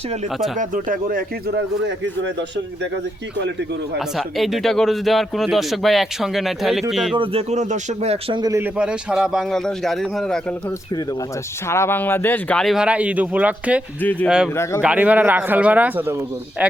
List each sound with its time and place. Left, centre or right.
0.3 s a man's voice: centre
3.9 s a man's voice: centre
8.8 s speech: centre
9.6 s a man's voice: centre
11.7 s speech: left
12.7 s speech: centre
14.0 s speech: left
14.3 s speech: centre
14.5 s speech: left
14.8 s speech: centre